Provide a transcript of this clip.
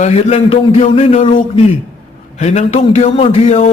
เฮ็ดแหล่งท่องเที่ยวในนรกนี่ ให้นักท่องเที่ยวมาเที่ยว